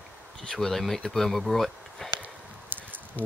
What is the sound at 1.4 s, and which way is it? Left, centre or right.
Insect, centre.